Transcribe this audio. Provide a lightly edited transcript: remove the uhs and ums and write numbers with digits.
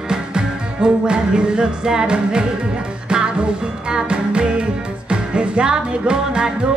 When he looks at me, I go weak at the knees. He's got me going like no.